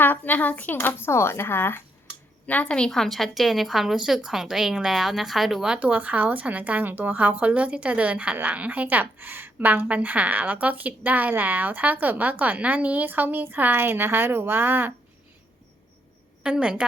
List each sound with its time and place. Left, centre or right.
0.0 s speech: left
1.0 s speech: left
2.5 s speech: left
2.9 s a woman's voice: centre
5.8 s a woman's voice: right
16.4 s a woman's voice: right